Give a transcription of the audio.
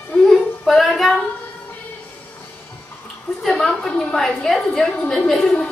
По ногам. Пусть тебя мама поднимает, я это делать не намерена.